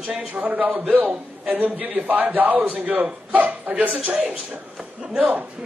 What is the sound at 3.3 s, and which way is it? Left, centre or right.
A man's voice, right.